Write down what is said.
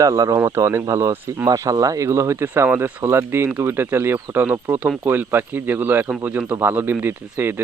আল্লাহর রহমতে অনেক ভালো আছি মাশাআল্লাহ। এগুলো হইতেছে আমাদের সোলার দিয়ে ইনকিউবেটর চালিয়ে ফোটানো প্রথম কোয়েল পাখি, যেগুলো এখন পর্যন্ত ভালো ডিম দিতেছে। এদের।